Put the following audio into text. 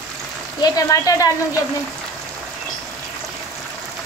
ये टमाटर डाल दूँगी अब मैं।